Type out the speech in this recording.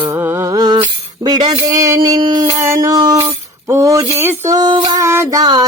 ಬಿಡದೆ ನಿನ್ನನು ಪೂಜಿಸುವ.